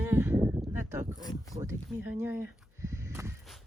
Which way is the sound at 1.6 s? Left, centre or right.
Centre.